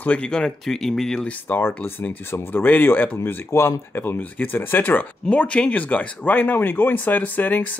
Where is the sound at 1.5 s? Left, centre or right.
Left.